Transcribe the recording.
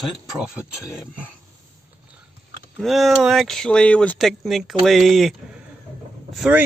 Profit to him. Well, actually, it was technically 3.